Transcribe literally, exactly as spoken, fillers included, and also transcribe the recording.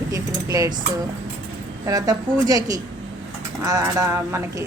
Tiffin plates, తర్వాత పూజకి ఆడ మనకి.